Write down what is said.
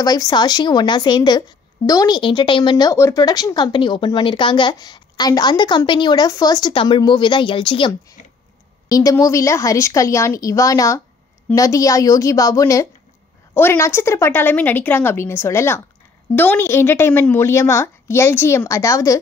Wife சாஷியும் ஒன்னா சேர்ந்து தோனி என்டர்டைன்மெண்ட்னு ஒரு production company open பண்ணியிருக்காங்க. அண்ட் அந்த கம்பெனியோட ஃபர்ஸ்ட் தமிழ் மூவி தான் எல்ஜிஎம். இந்த மூவில ஹரிஷ் கல்யாண், இவானா, நதியா, யோகி பாபுன்னு ஒரு நட்சத்திர பட்டாளமே நடிக்கிறாங்க அப்படின்னு சொல்லலாம். தோனி என்டர்டைன்மெண்ட் மூலியமா எல்ஜிஎம் அதாவது